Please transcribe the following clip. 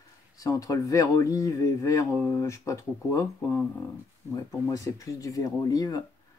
C'est entre le vert olive et vert, je sais pas trop quoi. Ouais, pour moi, c'est plus du vert olive.